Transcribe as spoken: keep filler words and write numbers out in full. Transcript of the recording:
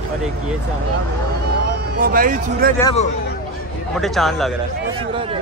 और एक ये चांद है। ओ भाई सूरज है वो, मुझे चांद लग रहा है। सूरज है।